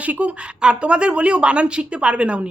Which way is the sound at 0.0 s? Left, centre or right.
Right.